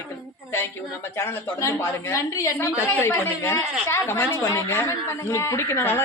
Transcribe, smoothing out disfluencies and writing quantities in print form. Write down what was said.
Thank you. நம்ம சேனலை தொடர்ந்து பாருங்க. நன்றி அண்ணி. சப்ஸ்கிரைப் பண்ணுங்க, கமெண்ட்ஸ் பண்ணுங்க. உங்களுக்கு பிடிக்கணும்னாலும்.